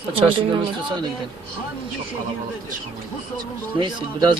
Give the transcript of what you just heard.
Çarşı görmek istiyorsan öyle gidelim. Çok kalabalıktı, çıkamayız. Neyse biraz.